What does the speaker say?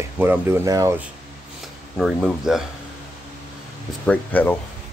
What I'm doing now is I'm going to remove this brake pedal.